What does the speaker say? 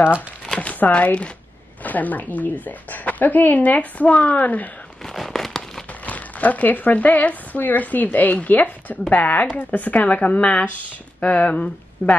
Off aside, I might use it. Okay, next one. Okay, for this, we received a gift bag. This is kind of like a mash bag.